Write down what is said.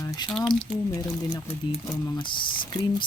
Shampoo, meron din ako dito mga cream.